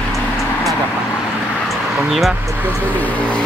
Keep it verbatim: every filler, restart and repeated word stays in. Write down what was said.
น่าจะ ตรงนี้ป่ะ